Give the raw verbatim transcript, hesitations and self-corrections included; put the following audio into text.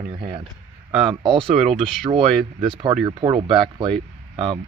Your hand. Um, also, it'll destroy this part of your portal backplate. Um,